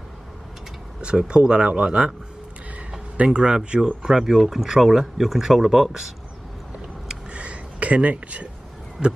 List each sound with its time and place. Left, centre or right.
1.0 s speech: right
3.3 s speech: right
4.1 s speech: centre
7.2 s a sound: right
9.0 s speech: centre